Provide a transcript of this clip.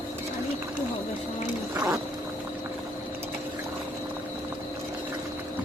আর একটু হবে সামান্য।